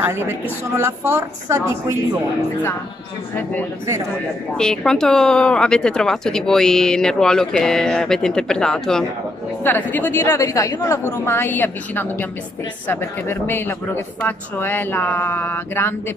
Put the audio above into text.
Perché sono la forza di quegli uomini. Esatto, è vero, è vero. E quanto avete trovato di voi nel ruolo che avete interpretato? Guarda, ti devo dire la verità, io non lavoro mai avvicinandomi a me stessa, perché per me il lavoro che faccio è la grande